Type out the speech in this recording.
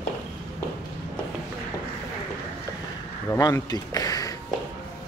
Romantic.